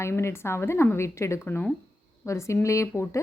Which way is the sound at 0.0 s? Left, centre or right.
Left.